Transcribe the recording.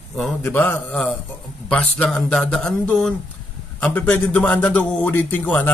Oh, di ba? Bus lang ang dadaan doon. Ang pwedeng dumaan doon, uulitin ko,